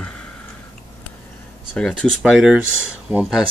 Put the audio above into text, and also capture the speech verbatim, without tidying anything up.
So I got two spiders, one pass.